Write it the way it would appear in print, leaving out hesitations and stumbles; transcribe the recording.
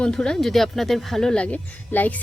বন্ধুরা, যদি আপনাদের ভালো লাগে লাইক।